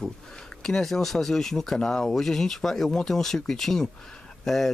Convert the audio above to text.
O que nós vamos fazer hoje no canal? Hoje eu montei um circuitinho.